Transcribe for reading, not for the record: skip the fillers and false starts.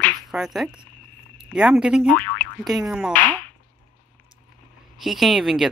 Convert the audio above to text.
3, 4, 5, 6. Yeah, I'm getting him. I'm getting him a lot. He can't even get